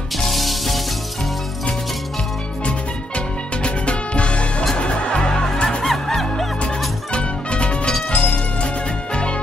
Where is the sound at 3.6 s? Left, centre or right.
Left.